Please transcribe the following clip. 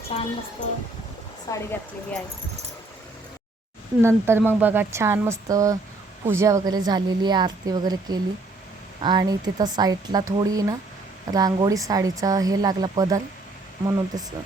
छान मस्त साडी घातलेली आहे. नंतर मग बघा, छान मस्त पूजा वगैरे झालेली आहे, आरती वगैरे केली आणि तिथं साईडला थोडी ना रांगोळी साडीचा हे लागला पदर, म्हणून ते.